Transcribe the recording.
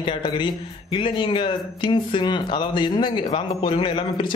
Category, இல்லை நீங்கள் things, அதாவது என்ன வாங்க போகிறீங்களோ எல்லாமே பிரித்து.